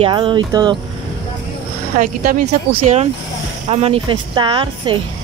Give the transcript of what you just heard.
Y todo. Aquí también se pusieron a manifestarse.